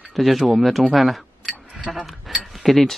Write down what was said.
这就是我们的中饭了，给你吃。